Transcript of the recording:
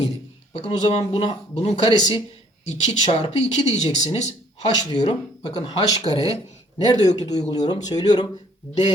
Bakın o zaman bunun karesi 2 çarpı 2 diyeceksiniz. H diyorum. Bakın h kare. Nerede Öklit uyguluyorum? Söylüyorum. D.